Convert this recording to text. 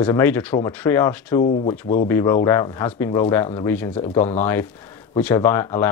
There's a major trauma triage tool which will be rolled out and has been rolled out in the regions that have gone live, which allows